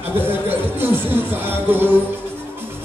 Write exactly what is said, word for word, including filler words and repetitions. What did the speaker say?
Abẹ́kẹ́ ní Chicago.